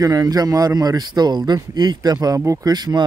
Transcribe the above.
Gün önce Marmaris'te oldu. İlk defa bu kış.